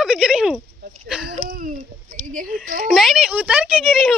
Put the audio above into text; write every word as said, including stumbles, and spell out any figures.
पे गिरी हूँ। यही तो। नहीं नहीं, उतर के गिरी हूँ।